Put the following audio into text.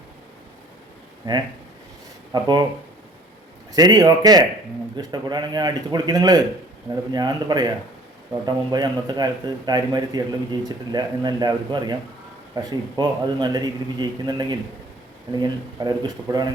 അപ്പോൾ ശരി, ഓക്കെ. നിങ്ങൾക്ക് ഇഷ്ടപ്പെടുകയാണെങ്കിൽ അടിച്ച് പൊളിക്കും നിങ്ങൾ. എന്നാലിപ്പോൾ ഞാൻ എന്താ പറയുക, ചോട്ടാ മുംബൈ അന്നത്തെ കാലത്ത് കാര്യമായി തിയേറ്ററിൽ വിജയിച്ചിട്ടില്ല എന്നെല്ലാവർക്കും അറിയാം. പക്ഷേ ഇപ്പോൾ അത് നല്ല രീതിയിൽ വിജയിക്കുന്നുണ്ടെങ്കിൽ, അല്ലെങ്കിൽ പലർക്കും ഇഷ്ടപ്പെടുകയാണെങ്കിൽ.